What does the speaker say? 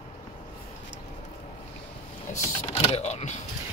Let's put it on.